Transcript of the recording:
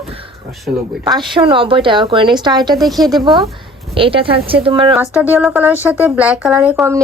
590। 590 টাকা করে। নেক্সট আরেকটা দেখিয়ে দেবো। এটা থাকছে তোমার মাস্টার্ড ইয়েলো কালারের সাথে ব্ল্যাক কালারের কম্বিনেশন।